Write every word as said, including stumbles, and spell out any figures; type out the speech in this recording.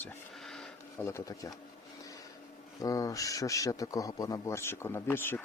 Але то таке. Е, Що ще такого по наборчику? Набірчик.